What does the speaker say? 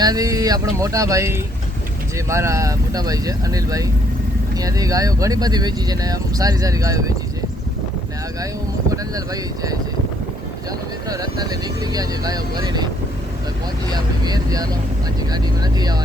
ત્યાંથી આપણો મોટા ભાઈ, જે મારા મોટા ભાઈ છે અનિલભાઈ, ત્યાંથી ગાયો ઘણી બધી વેચી છે ને અમુક સારી સારી ગાયો વેચી છે ને આ ગાયો મૂકવા નંદલાલભાઈ જાય છે. ચાલો મિત્રો, રત્નાથી નીકળી ગયા છે ગાયો ભરીને. હવે પહોંચી આપણે ઘેર. ચાલો, આજે ગાડીમાં નથી આવવાના.